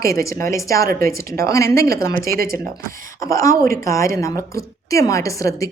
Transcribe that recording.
ചെയ്ത് വെച്ചിട്ടുണ്ടാവും, അല്ലെങ്കിൽ സ്റ്റാർ ഇട്ട് വെച്ചിട്ടുണ്ടാവും, അങ്ങനെ എന്തെങ്കിലുമൊക്കെ നമ്മൾ ചെയ്ത് വെച്ചിട്ടുണ്ടാവും. അപ്പോൾ ആ ഒരു കാര്യം നമ്മൾ കൃത്യമായിട്ട് ശ്രദ്ധിക്കുക.